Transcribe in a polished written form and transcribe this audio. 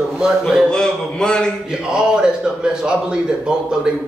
Money, For the love of money. Yeah, all that stuff, man. So I believe that Bone Thug, they